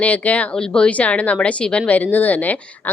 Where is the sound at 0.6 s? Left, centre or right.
Centre.